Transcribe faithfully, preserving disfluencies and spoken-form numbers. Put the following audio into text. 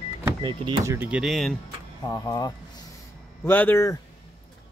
Make it easier to get in. Haha. Leather.